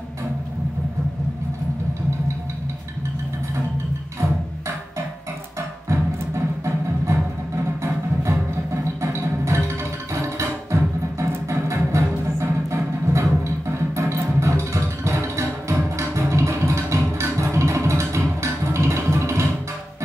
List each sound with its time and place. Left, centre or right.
5.9 s music: right